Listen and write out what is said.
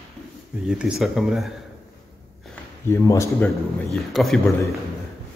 ये तीसरा कमरा है, ये मास्टर बेडरूम है, ये काफ़ी बड़ा ये कमरा है।